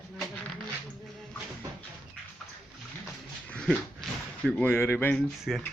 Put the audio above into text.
Moje rybencje.